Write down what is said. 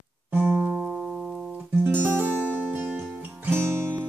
(no speech)